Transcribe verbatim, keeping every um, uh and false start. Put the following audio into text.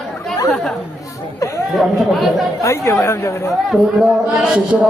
हे आमच्याकडे आहे. आहे की भाई आमच्याकडे. प्रेमला शिशिरा.